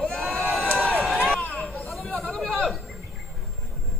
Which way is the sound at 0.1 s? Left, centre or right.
Left.